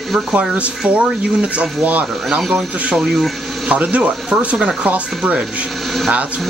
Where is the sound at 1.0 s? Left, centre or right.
Right.